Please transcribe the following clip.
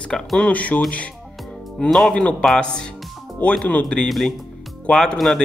1 no chute, 9 no passe, 8 no drible, 4 na